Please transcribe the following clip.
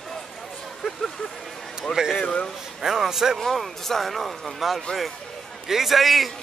¿Por qué, weón? Bueno, no sé, weón, tú sabes, no, normal, pues. ¿Qué dice ahí?